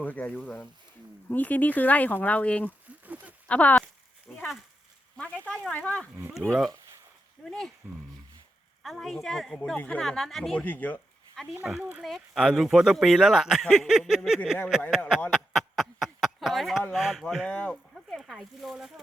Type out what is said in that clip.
ให้แกอยู่ตอนนั้น นี่คือไร่ของเราเองเอาพ่อนี่ค่ะ มาใกล้ๆหน่อยพ่อ ดูแล้ว ดูนี่ อืม อะไรจะ ข้างบน ดกขนาดนั้น อันนี้ ข้างบนยิ่งเยอะ อันนี้มันลูกเล็ก ลุงพลต้องปีนแล้วล่ะ ไม่ขึ้นแล้วไม่ไหวแล้วร้อนร้อนร้อนร้อนพอแล้ว เขาเก็บขายกิโลละเท่า